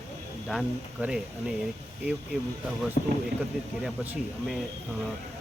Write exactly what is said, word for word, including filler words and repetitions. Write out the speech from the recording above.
દાન કરે અને એ એ વસ્તુ એકત્રિત કર્યા પછી અમે.